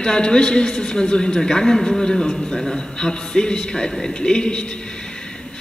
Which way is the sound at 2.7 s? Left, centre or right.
Centre.